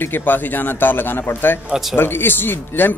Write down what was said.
के पास ही जाना, तार लगाना पड़ता है। अच्छा। बल्कि इसी लैंप।